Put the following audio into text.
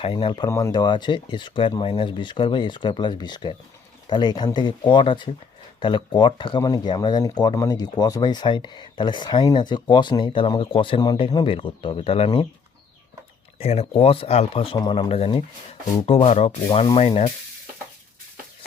Sign আলফার মান দেওয়া আছে a square minus b square by a square plus b square। তাহলে এখান থেকে কট আছে। তাহলে কট থাকা মানে কি? আমরা জানি কট মানে কি? Cos by sine. তাহলে সাইন আছে, কস নেই। তাহলে আমাকে কসের মানটা এখানে বের করতে হবে। তাহলে আমি এখানে কস আলফা সমান আমরা জানি root over of one minus।